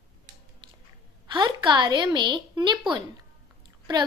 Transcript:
हर कार्य में निपुण।